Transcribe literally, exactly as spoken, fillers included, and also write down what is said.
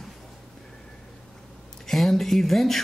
And eventually,